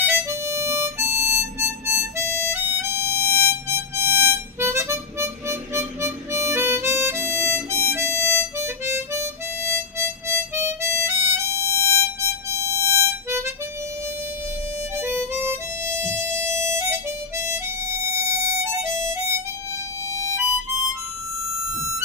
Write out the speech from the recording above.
(no speech)